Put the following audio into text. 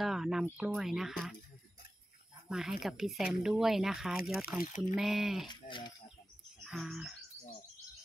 ก็นำกล้วยนะคะ มาให้กับพี่แซมด้วยนะคะ ยอดของคุณแม่